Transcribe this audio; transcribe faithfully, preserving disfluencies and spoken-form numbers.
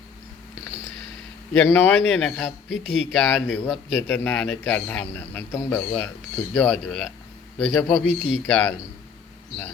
อย่างน้อยเนี่ยนะครับ พิธีการหรือว่าเจตนาในการทำเนี่ยมันต้องแบบว่าสุดยอดอยู่แล้ว โดยเฉพาะพิธีการ นะ